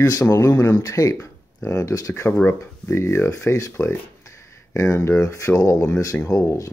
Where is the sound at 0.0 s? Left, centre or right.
Left.